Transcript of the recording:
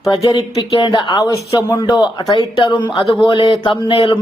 പ്രചരിപ്പിക്കേണ്ട ആവശ്യമുണ്ടോ? ടൈറ്റലും അതുപോലെ തംബ്നെയിലും.